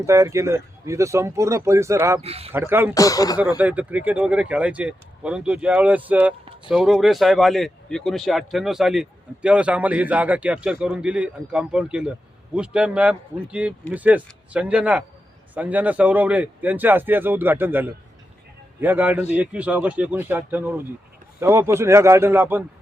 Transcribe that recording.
तयार केलं. इथं संपूर्ण परिसर हा खडकाळ परिसर होता. इथं क्रिकेट वगैरे खेळायचे. परंतु ज्यावेळेस सौरभ रे साहेब आले 1998 साली आणि त्यावेळेस आम्हाला ही जागा कॅप्चर करून दिली आणि कंपाऊंड केलं. उस टाइम मॅम, उनकी मिसेस संजना संजना सौरभ रे त्यांच्या हस्ते याचं उद्घाटन झालं या गार्डनचं 21 ऑगस्ट 1998 रोजी. तेव्हापासून ह्या गार्डनला आपण.